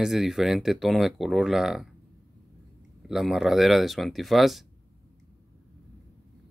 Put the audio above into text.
Es de diferente tono de color la amarradera de su antifaz.